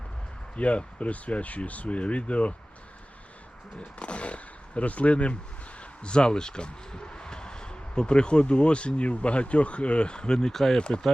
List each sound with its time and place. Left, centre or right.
0.5 s speech: left
3.8 s speech: left
10.5 s speech: centre
10.8 s speech: left